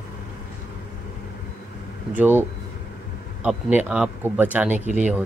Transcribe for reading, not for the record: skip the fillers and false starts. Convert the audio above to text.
जो अपने आप को बचाने के लिए।